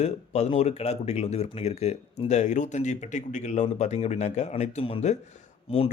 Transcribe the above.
11 கிடா குட்டிகள் வந்து விற்பனை இருக்குது. இந்த 25 பெட்டை குட்டிகளில் வந்து பார்த்திங்க அப்படின்னாக்கா அனைத்தும் வந்து 3.